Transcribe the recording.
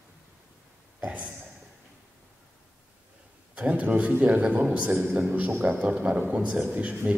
Esznek. Fentről figyelve valószerűtlenül soká tart már a koncert is, még.